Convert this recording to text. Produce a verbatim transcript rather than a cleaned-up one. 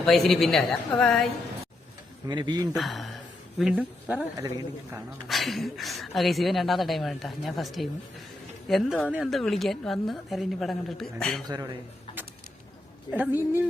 പൈസ ഇനി പിന്നെ വരാം. ബൈ. അങ്ങനെ വീണ്ടും. വീണ്ടും പറ. അല്ല, വീണ്ടും ഞാൻ കാണാൻ വന്നു. ആ ഗൈസ്, ഇവൻ രണ്ടാമത്തെ ടൈമാണ് കേട്ടോ, ഞാൻ ഫസ്റ്റ് ടൈം. എന്തോ എന്തോ വിളിക്കാൻ വന്ന് നേരെ ഇനി പടം കണ്ടിട്ട്. സംസാരം. എടാ, നീ ഇനി.